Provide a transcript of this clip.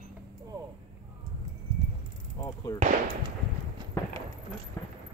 All clear.